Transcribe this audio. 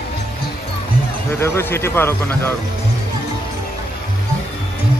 ये देखो city park को नजारो।